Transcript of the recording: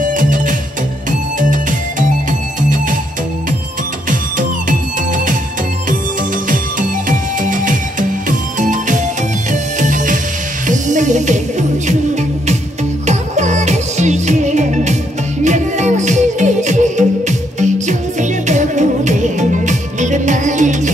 怎么也分不出花花的世界，原来我是一只就在的湖边，你的那一。